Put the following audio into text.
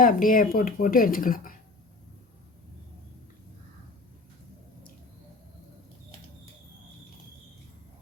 அப்படியே போட்டு போட்டு எடுத்துக்கலாம்.